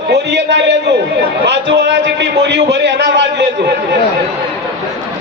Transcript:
બોરીએ ના લેજો, બાજુવાળા જેટલી બોરીઓ ભરે એના બાદ લેજો.